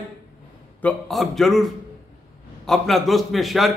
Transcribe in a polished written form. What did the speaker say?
तो आप जरूर अपना दोस्त में शेयर।